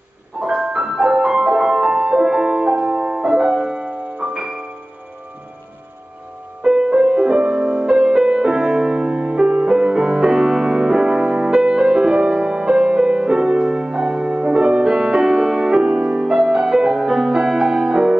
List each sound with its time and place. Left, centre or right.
0.4 s music: centre
6.6 s music: centre